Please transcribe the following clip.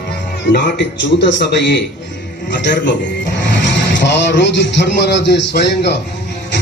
నాటి జూత సభయే అధర్మము. ఆ రోజు ధర్మరాజే స్వయంగా.